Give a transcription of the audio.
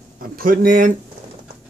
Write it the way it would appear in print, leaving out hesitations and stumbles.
I'm putting in